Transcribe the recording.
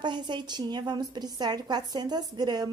Para a receitinha, vamos precisar de 400 gramas.